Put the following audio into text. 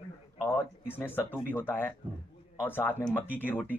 और इसमें सत्तू भी होता है और साथ में मक्की की रोटी।